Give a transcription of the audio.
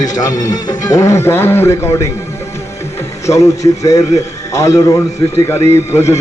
প্রতিষ্ঠান অনুপম রেকর্ডিং। চলচ্চিত্রের আলোড়ন সৃষ্টিকারী প্রযোজক।